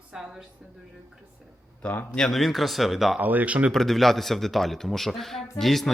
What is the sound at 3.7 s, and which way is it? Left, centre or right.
Speech, centre.